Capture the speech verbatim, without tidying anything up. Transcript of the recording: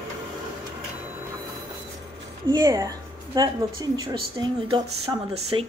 Yeah, that looks interesting. We got some of the